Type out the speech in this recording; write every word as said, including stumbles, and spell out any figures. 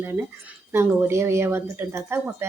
நாங்கள் ஒரே வழியாக வந்துட்டோம் தாத்தா. உங்கள்.